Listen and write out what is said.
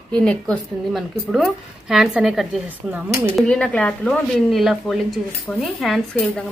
ఈ నెక్ వస్తుంది మనకి. ఇప్పుడు హ్యాండ్స్ అనేవి కట్ చేసేసుకుందాము. మిగిలిన క్లాత్లో దీన్ని ఇలా ఫోల్డింగ్ చేసేసుకొని హ్యాండ్స్ ఏ విధంగా.